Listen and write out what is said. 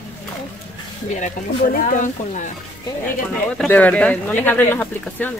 Viera cómo se daban con la otra. De verdad. No les abren las aplicaciones.